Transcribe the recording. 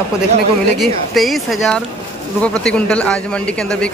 आपको देखने को मिलेगी। 23,000 रुपये प्रति क्विंटल आज मंडी के अंदर बिक।